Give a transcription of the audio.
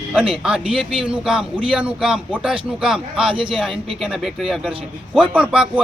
અને આ ડીએપીનું કામ, યુરિયાનું કામ, પોટાશનું કામ આ જે છે આ એનપીકેના બેક્ટેરિયા કરશે. કોઈ પણ પાક હોય.